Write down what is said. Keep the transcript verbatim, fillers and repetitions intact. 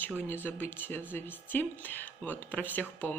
Ничего не забыть завести. Вот, про всех помню.